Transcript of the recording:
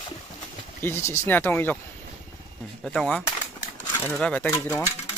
Kg 17 atong ong·jok. Baita ong·a? Ianora baita kg donga?